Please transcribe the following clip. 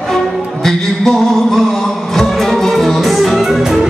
Benim babam para babası.